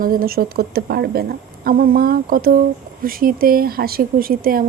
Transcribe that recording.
কোনোদিনও শোধ করতে পারবে না। আমার মা কত খুশিতে, হাসি খুশিতে।